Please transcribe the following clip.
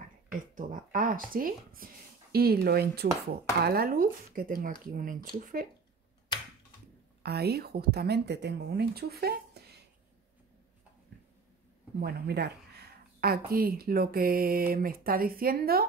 Esto va así y lo enchufo a la luz, que tengo aquí un enchufe. Ahí justamente tengo un enchufe. Bueno, mirad, aquí lo que me está diciendo.